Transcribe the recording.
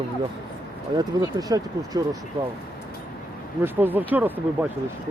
Бляха. А я тебе на Хрещатику вчора шукав. Ми ж позавчора з тобою бачили, чи